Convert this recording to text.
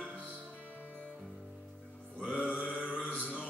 Where there is no